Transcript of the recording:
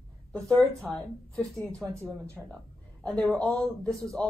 The third time, 15, 20 women turned up. And they were all, this was all.